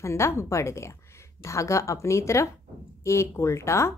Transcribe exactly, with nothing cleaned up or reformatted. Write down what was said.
फंदा बढ़ गया, धागा अपनी तरफ, एक उल्टा।